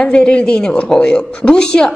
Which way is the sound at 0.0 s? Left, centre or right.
Left.